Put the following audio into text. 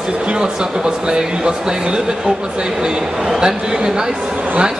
Kiyosake was playing. He was playing a little bit over safely, then doing a nice